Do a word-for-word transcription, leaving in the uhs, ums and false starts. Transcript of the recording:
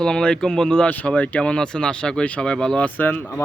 আসসালামু আলাইকুম বন্ধুরা, সবাই কেমন আছেন? আশা করি সবাই ভালো আছেন। আমার।